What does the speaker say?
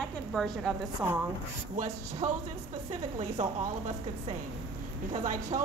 Second version of the song was chosen specifically so all of us could sing, because I chose.